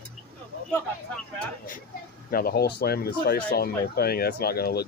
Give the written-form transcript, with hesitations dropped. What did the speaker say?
Now the whole slamming his face on the thing, that's not going to look